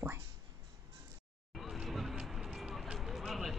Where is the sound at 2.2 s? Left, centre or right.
Centre.